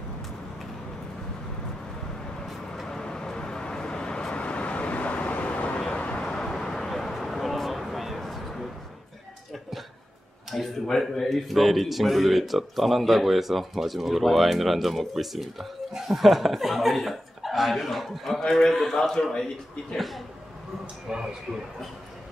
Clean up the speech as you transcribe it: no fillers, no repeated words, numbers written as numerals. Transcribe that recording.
Where are you from? 내일 이 친구들이 또 떠난다고 해서 마지막으로 와인을 한 잔 먹고 있습니다. From Malaysia. I don't know. I read the bathroom. I eat here. Wow, it's good.